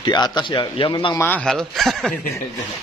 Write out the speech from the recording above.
Di atas ya, ya memang mahal.